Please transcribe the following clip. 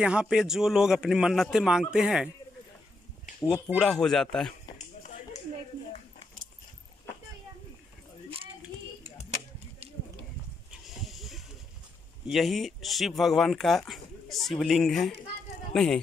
यहाँ पे जो लोग अपनी मन्नतें मांगते हैं वो पूरा हो जाता है। यही शिव भगवान का शिवलिंग है, नहीं।